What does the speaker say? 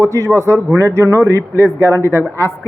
25 বছর ঘুণের জন্য replace guarantee থাকবে। আজকে।